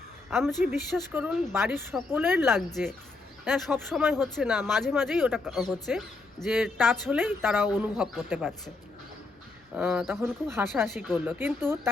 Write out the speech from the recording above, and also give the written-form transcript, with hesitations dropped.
আমি বলছি বিশ্বাস করুন বাড়ির সকলের লাগছে, হ্যাঁ সব সময় হচ্ছে না, মাঝে মাঝেই ওটা হচ্ছে যে টাচ হলেই তারা অনুভব করতে পারছে। তখন খুব হাসাহাসি করলো, কিন্তু।